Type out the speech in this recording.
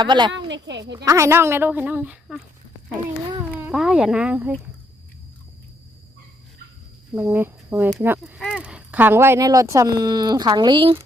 บ่เลย ในแขกเฮ็ด เอาให้น้องนะลูกให้น้องนะเอาให้ ป้าอย่านางเฮ้ย เบิ่งนี่เบิ่งนี่พี่น้อง ขังไว้ในรถซำขังลิง